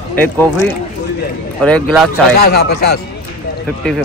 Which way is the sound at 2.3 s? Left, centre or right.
Left.